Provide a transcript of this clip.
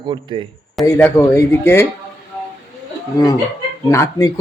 করতে। এই দেখো এইদিকে নাতনি।